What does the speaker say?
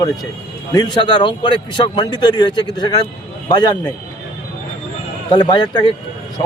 করেছে, নীল সাদা রং করে কৃষক মান্ডি তৈরি হয়েছে, কিন্তু সেখানে বাজার নেই। তাহলে বাজারটাকে